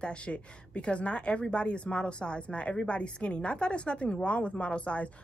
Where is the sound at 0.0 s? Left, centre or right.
Left.